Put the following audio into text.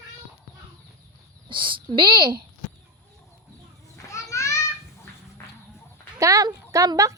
Shh, B! Come back.